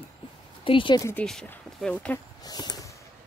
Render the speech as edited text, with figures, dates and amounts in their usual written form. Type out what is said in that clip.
3-4 tisuće otprilike.